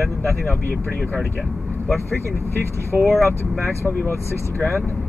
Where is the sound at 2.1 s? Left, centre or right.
Right.